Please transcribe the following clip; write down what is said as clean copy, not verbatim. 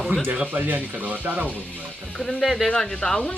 내가 빨리 하니까 너가 따라오고 있는 거야. 약간. 그런데 내가 이제 나.